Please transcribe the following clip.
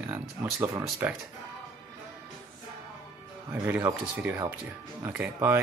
And much love and respect. I really hope this video helped you. Okay, bye.